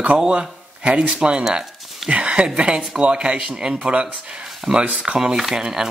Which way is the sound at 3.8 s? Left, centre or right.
Right.